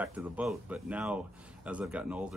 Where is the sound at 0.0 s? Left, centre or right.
Centre.